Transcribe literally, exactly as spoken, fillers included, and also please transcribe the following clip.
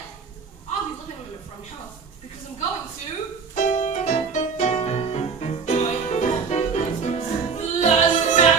I'll be living in it from now because I'm going to. Join the.